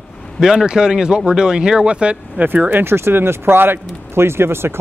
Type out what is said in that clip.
The undercoating is what we're doing here with it. If you're interested in this product, please give us a call.